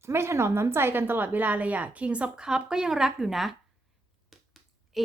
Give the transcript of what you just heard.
ไม่ถนอมน้ำใจกันตลอดเวลาเลยอะ King of Cup ก็ยังรักอยู่นะ